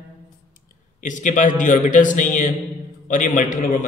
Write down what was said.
इसके पास D orbitals नहीं है और ये मल्टीपल।